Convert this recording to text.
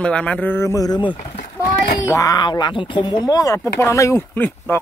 មើលបានរើមើលរើមើលវ៉ាវឡានធំធំមុនមកប៉ុណ្ណានេះនេះដល់។